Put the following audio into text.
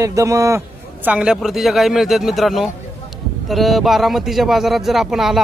एकदम चांगल्या प्रतीच्या गाई मिळतात मित्रांनो. तर बारामतीच्या बाजारात जर आपण आला.